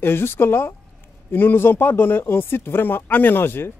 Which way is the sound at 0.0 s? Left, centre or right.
Left.